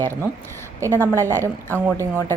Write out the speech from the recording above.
ആയിരുന്നു. പിന്നെ നമ്മളെല്ലാവരും അങ്ങോട്ടും ഇങ്ങോട്ടൊക്കെ.